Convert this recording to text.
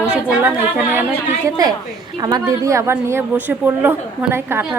বসে পড়লাম এখানে যেন কি খেতে। আমার দিদি আবার নিয়ে বসে পড়লো, মনে হয় কাঁঠাল।